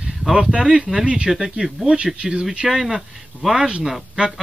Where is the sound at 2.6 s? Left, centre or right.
Centre.